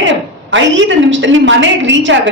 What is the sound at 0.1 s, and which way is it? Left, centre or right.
A woman's voice, right.